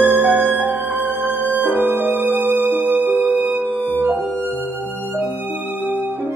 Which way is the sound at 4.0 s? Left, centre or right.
Right.